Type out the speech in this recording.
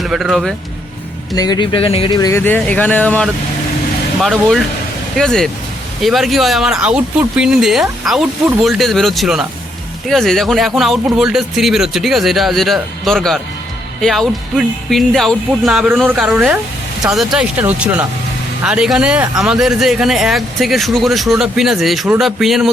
Better হবে। নেগেটিভটাকে negative রেখে দিয়ে এখানে আমার 12 ভোল্ট, ঠিক আছে। এবার কি হয়, আমার আউটপুট পিন দিয়ে আউটপুট ভোল্টেজ বেরোচ্ছিল না, ঠিক আছে। দেখুন এখন আউটপুট ভোল্টেজ 3 বেরোচ্ছে, ঠিক আছে, এটা যেটা দরকার। এই আউটপুট পিন দিয়ে আউটপুট না বেরোনোর কারণে চার্জারটা স্টার্ট হচ্ছিল না। আর এখানে আমাদের যে এখানে 1 থেকে শুরু করে 16টা পিন আছে, এই 16টা পিনের মধ্যে।